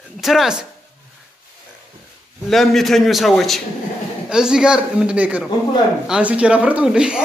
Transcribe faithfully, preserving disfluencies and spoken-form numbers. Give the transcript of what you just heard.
ትራስ ለሚተኙ ሰዎች። እዚህ ጋር ምንድን ነው የቀረው? አንስቼ ላፍርጠው እንዴ?